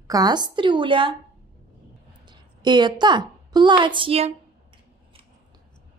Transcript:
Кастрюля. Это платье.